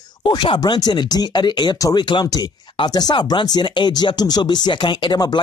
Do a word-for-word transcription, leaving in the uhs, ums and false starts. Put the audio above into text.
Wohwɛ aberanteɛ no din ɛde ɛyɛ Tariq Lamptey, after sɛ aberanteɛ no ɛregye atom sɛ ɔbɛsi akan ɛde ama Black.